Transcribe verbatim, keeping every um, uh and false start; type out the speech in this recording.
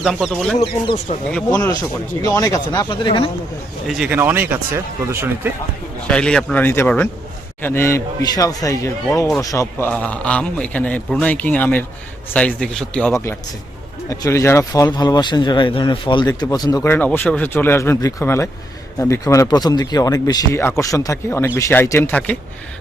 দাম কত বললেন? এগুলো পনেরোশো টাকা। এগুলো পনেরোশো করে। এগুলো অনেক আছে না আপনাদের এখানে? এই যে এখানে অনেক আছে প্রদর্শনীতে, চাইলেই আপনারা নিতে পারবেন। এখানে বিশাল সাইজের বড় বড় সব আহ, আম। এখানে ব্রুনাই কিং আমের সাইজ দেখে সত্যি অবাক লাগছে। অ্যাকচুয়ালি যারা ফল ভালোবাসেন, যারা এই ধরনের ফল দেখতে পছন্দ করেন, অবশ্যই অবশ্যই চলে আসবেন বৃক্ষ মেলায়। বৃক্ষ মেলার প্রথম দিকে অনেক বেশি আকর্ষণ থাকে, অনেক বেশি আইটেম থাকে।